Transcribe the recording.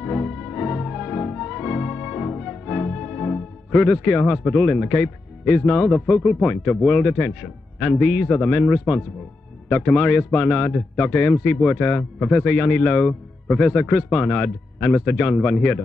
Groote Schuur Hospital in the Cape is now the focal point of world attention, and these are the men responsible. Dr. Marius Barnard, Dr. M.C. Botha, Professor Jannie Louw, Professor Chris Barnard, and Mr. John van Heerden.